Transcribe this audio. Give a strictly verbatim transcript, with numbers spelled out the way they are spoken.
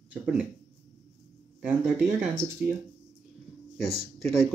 చెప్పండి, tan థర్టీయా, tan సిక్స్టీయా? Yes, theta.